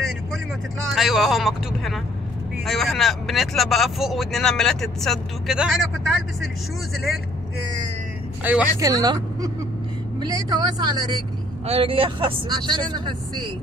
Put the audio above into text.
يعني كل ما تطلع. أيوه، هو مكتوب هنا. أيوه، إحنا بنطلع بقى فوق ودننا عماله تتسد وكده. أنا كنت هلبس ال shoes اللي هي أيوه، احكي لنا. لقيتها واسعة على رجلي. أنا رجليها خست. عشان أنا خسيت.